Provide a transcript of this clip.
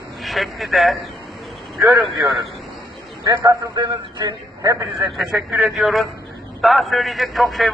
Şekli de görün diyoruz. Ve katıldığınız için hepinize teşekkür ediyoruz. Daha söyleyecek çok şey